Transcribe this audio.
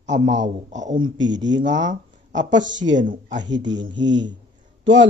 Amau a ompih ding a, a Pasian uh ahi ding hi. Tua.